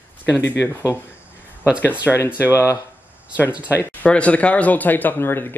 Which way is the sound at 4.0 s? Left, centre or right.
Centre.